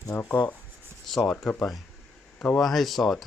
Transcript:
แล้วก็ สอดเข้าไป เขาว่าให้สอด